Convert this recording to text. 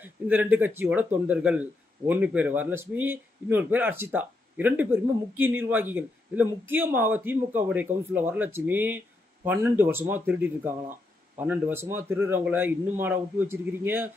இந்த ரெண்டு கட்சியோட தொண்டர்கள். ஒன்று பேர் வரலட்சுமி, இன்னொரு பேர் அர்ச்சிதா. இரண்டு பேருமே முக்கிய நிர்வாகிகள். இதில் முக்கியமாக திமுகவுடைய கவுன்சிலர் வரலட்சுமி 12 வருஷமாக திருடிட்டு இருக்காங்களாம். 12 வருஷமாக திருடுறவங்கள இன்னும் மாடா விட்டு வச்சிருக்கிறீங்க.